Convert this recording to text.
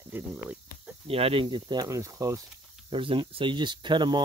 Didn't really. Yeah, I didn't get that one as close. So you just cut them all.